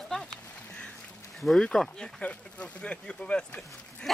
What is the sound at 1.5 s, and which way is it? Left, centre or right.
Speech, centre.